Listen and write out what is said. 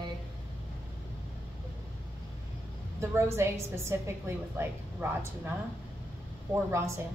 The rosé specifically with like raw tuna or raw salmon.